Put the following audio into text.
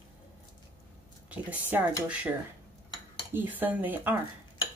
这个馅儿就是一分为二。